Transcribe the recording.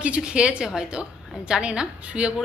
কিছু খেয়েছে হয়তো, আমি জানি না, শুয়ে পড়ে।